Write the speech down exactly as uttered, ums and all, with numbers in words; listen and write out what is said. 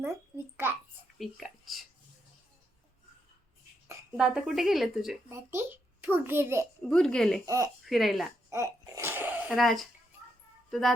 विकास. विकास. दाता कुठे गेले तुझे? दाती फुगेरे. भूर गेले फिरायला. राज, तू दात.